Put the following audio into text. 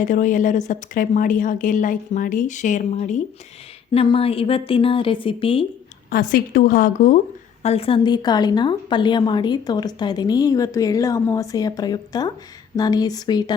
ಇದ್ದರು ಎಲ್ಲರೂ ಸಬ್ಸ್ಕ್ರೈಬ್ ಮಾಡಿ, ಹಾಗೆ ಲೈಕ್ ಮಾಡಿ, ಶೇರ್ ಮಾಡಿ. ನಮ್ಮ ಇವತ್ತಿನ ರೆಸಿಪಿ ಹಸಿಟ್ಟು ಹಾಗೂ ಅಲಸಂದಿ ಕಾಳಿನ ಪಲ್ಯ ಮಾಡಿ ತೋರಿಸ್ತಾ ಇದ್ದೀನಿ. ಇವತ್ತು ಎಳ್ಳು ಅಮಾವಾಸ್ಯೆಯ ಪ್ರಯುಕ್ತ ನಾನು ಈ ಸ್ವೀಟನ್ನು.